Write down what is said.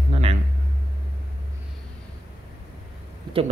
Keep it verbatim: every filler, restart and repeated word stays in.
Nó nặng. Nói chung.